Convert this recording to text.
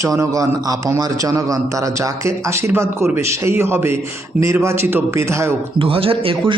জনগণ, আপামার জনগণ, তারা যাকে আশীর্বাদ করবে সেই হবে নির্বাচিত বিধায়ক। 2021।